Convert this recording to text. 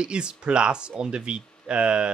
Is plus on the